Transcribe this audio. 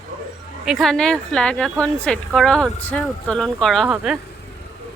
এখানে ফ্ল্যাগ এখন সেট করা হচ্ছে, উত্তোলন করা হবে।